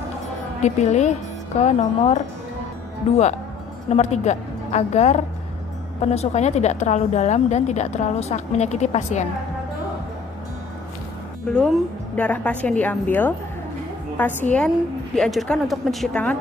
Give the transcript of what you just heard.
Dipilih ke nomor 2, nomor 3, agar penusukannya tidak terlalu dalam dan tidak terlalu menyakiti pasien. Sebelum darah pasien diambil, pasien dianjurkan untuk mencuci tangan.